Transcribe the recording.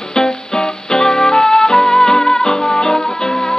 (no speech)